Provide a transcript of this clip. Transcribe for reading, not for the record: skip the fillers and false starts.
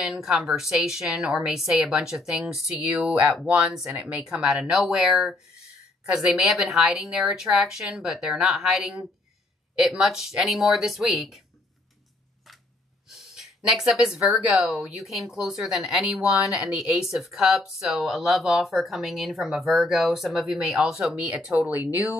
Conversation, or may say a bunch of things to you at once, and it may come out of nowhere because they may have been hiding their attraction, but they're not hiding it much anymore this week. Next up is Virgo. You came closer than anyone, and the Ace of Cups. So a love offer coming in from a Virgo. Some of you may also meet a totally new